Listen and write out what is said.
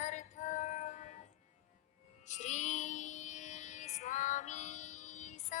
Shri Swami.